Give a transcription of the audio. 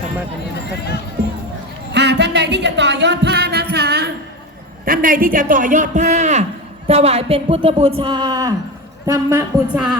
ท่านใดที่จะต่อยอดผ้านะคะ ท่านใดที่จะต่อยอดผ้า ถวายเป็นพุทธบูชา ธรรมบูชา